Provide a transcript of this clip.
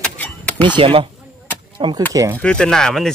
มีเสียมบ่ มันคือแข็ง คือแต่หน้ามัน